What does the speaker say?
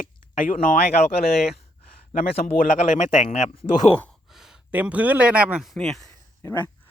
อายุน้อยเราก็เลย เราไม่สมบูรณ์เราก็เลยไม่แต่งนะครับ ดู เต็มพื้นเลยนะครับนี่เห็นไหม